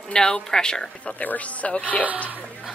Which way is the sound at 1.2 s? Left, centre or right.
Left.